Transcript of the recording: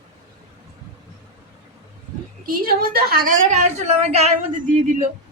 কি সমস্ত হাগাঘাটা আসলে আমার গায়ের মধ্যে দিয়ে দিল।